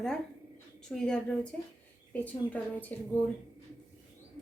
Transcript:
চুড়িদার রয়েছে, পেছনটা রয়েছে গোল।